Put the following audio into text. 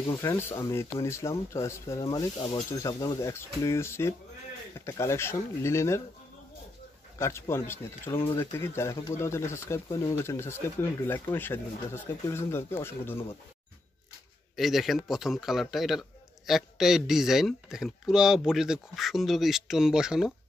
Friends, আমি তুহিন ইসলাম, choice ফেয়ারের মালিক। আবার চলেছি আপনাদের মধ্যে এক্সক্লুসিভ একটা কালেকশন লিলেনের কারচুপি ওয়ান পিস নিয়ে। তো চলো বন্ধু দেখতে কি, যারা এখন পর্যন্ত চ্যানেল সাবস্ক্রাইব করেন, আমাদের চ্যানেল সাবস্ক্রাইব করবেন, like comment share দিবেন। যারা সাবস্ক্রাইব করেছেন তাদেরকে অসংখ্য ধন্যবাদ। এই দেখেন প্রথম কালারটা, এটার একটাই ডিজাইন দেখেন, পুরো বডিতে খুব সুন্দর করে স্টোন বসানো।